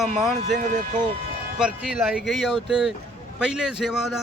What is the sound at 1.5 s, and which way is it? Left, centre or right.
A man's voice, centre.